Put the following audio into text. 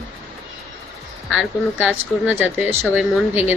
আর কোনো কাজ করো না যাতে সবাই মন ভেঙে।